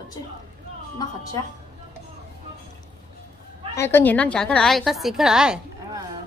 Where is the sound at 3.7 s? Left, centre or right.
Centre.